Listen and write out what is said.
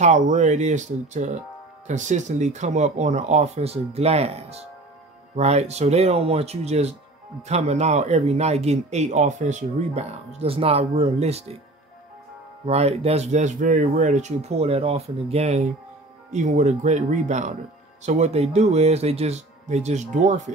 How rare it is to consistently come up on an offensive glass, right? So they don't want you just coming out every night getting 8 offensive rebounds. That's not realistic, right? That's very rare that you pull that off in the game, even with a great rebounder. So what they do is they just dwarf it.